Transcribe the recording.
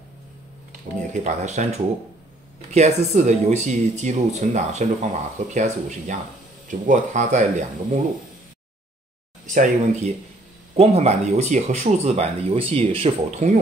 我们也可以把它删除。PS4的游戏记录存档删除方法和 PS5是一样的，只不过它在两个目录。下一个问题，光盘版的游戏和数字版的游戏是否通用？